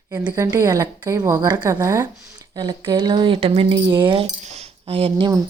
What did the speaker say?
ఎందుకంటే ఎలక్కాయ ఒగరు కదా, ఎలక్కాయలో విటమిన్ ఏ అవన్నీ.